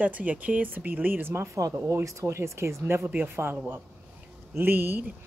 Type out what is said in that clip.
That to your kids to be leaders. My father always taught his kids never be a follower. Lead.